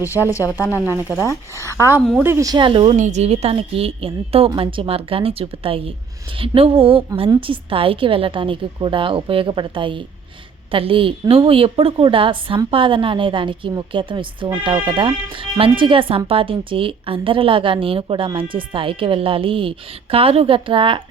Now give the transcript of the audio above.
విషయాలు చెబుతానన్నాను కదా, ఆ మూడు విషయాలు నీ జీవితానికి ఎంతో మంచి మార్గాన్ని చూపుతాయి. నువ్వు మంచి స్థాయికి వెళ్ళటానికి కూడా ఉపయోగపడతాయి. తల్లి, నువ్వు ఎప్పుడు కూడా సంపాదన అనే దానికి ముఖ్యత్వం ఇస్తూ ఉంటావు కదా. మంచిగా సంపాదించి అందరిలాగా నేను కూడా మంచి స్థాయికి వెళ్ళాలి, కారు గట్రా.